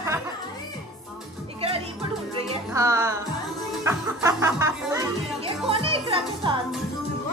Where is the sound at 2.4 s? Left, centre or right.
Centre.